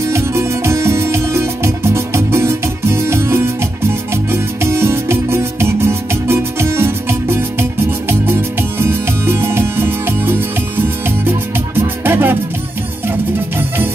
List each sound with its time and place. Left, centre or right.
0.0 s music: right